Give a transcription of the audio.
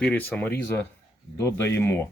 4 саморіза додаємо.